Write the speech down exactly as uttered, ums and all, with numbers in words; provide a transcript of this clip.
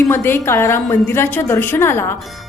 मध्ये काळाराम मंदिराच्या दर्शनाला.